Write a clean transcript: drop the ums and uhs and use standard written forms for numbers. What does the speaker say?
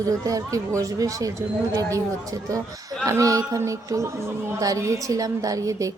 পুজোতে আর কি বসবে, সেই জন্য রেডি হচ্ছে। তো আমি এইখানে একটু দাঁড়িয়েছিলাম, দাঁড়িয়ে।